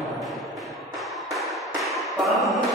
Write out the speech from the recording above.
पानी।